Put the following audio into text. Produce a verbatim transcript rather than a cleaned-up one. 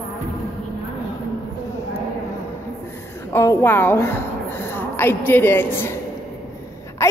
Oh, wow. I did it. I